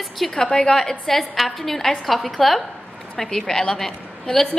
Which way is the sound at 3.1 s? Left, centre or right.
Centre.